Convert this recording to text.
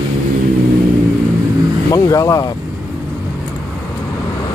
Menggalap.